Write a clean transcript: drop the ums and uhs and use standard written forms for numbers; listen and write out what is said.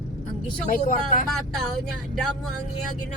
Ang gisugo May kwarta? pa ang bata niya, damo ang iya.